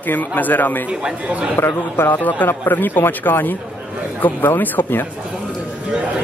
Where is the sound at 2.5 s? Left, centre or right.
Left.